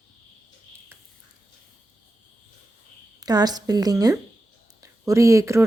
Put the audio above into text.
டார்ஸ் building 1 ஏக்கரோட.